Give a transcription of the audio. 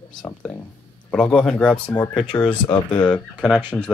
something. But I'll go ahead and grab some more pictures of the connections.